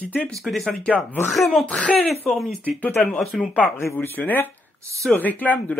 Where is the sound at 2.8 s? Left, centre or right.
Left.